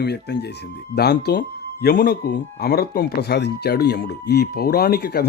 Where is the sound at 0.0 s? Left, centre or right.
Left.